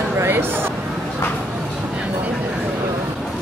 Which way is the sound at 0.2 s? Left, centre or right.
Right.